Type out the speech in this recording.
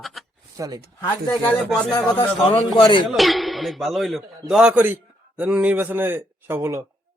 চলে। হাত গেলে বদনার কথা স্মরণ করে। অনেক ভালো হইলো, দোয়া করি যেন নির্বাচনে সফল হয়।